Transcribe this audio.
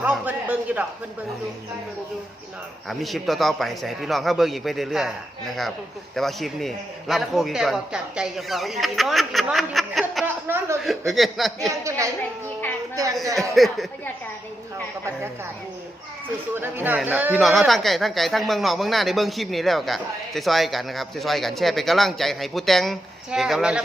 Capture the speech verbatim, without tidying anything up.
เฮาเพิ่นเบิ่งอยู่ดอกเพิ่นเบิ่งอยู่เพิ่นเบิ่งอยู่พี่น้อง อ่ามีคลิปต่อๆไปใส่พี่น้องเข้าเบิ่งอีกไปเรื่อยๆนะครับ แต่ว่าคลิปนี้รับโควิดก่อน แต่ออกจากใจเจ้าของอีหลีนอนอยู่นอนอยู่คึดเนาะนอนเราอยู่ โอเคนะ แตงจังได ดีค่ะ แตงจังได บรรยากาศได้ดีค่ะ เข้ากับบรรยากาศนี่สู้ๆนะพี่น้อง แน่นะพี่น้องเขาทั้งไกลทั้งไกลทั้งเมืองนอกเมืองหน้าได้เบิ่งคลิปนี้แล้วก็ซอยๆกันนะครับซอยๆกันแชร์เป็นกำลังใจให้ผู้แต่งเป็นกำลัง